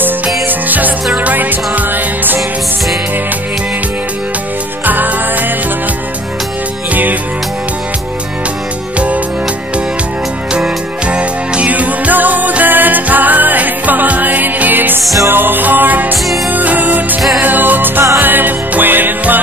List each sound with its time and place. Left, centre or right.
0.5 s music: right
4.8 s music: right
6.9 s music: right
10.5 s music: right